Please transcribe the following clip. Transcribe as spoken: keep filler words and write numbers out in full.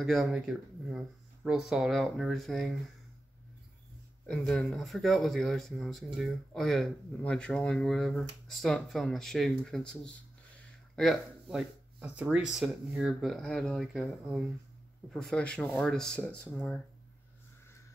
I gotta make it, you know, real thought out and everything. And then I forgot what the other thing I was gonna do. Oh yeah, my drawing or whatever. I still haven't found my shaving pencils. I got like a three set in here, but I had like a, um, a professional artist set somewhere.